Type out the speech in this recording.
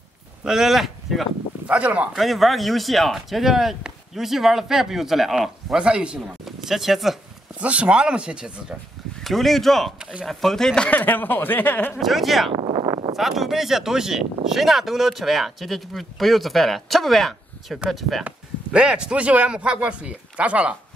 来来来，这个咋去了嘛？跟你玩个游戏啊！今天游戏玩了，饭不用做了啊。玩啥游戏了嘛？先签字。这什么了嘛？先签字这。军令状，哎呀，风太大了，不好的。今天咱准备一些东西，谁拿都能吃完。今天就不用做饭了，吃不完请客吃饭。来，吃东西我也没怕过水，咋说了？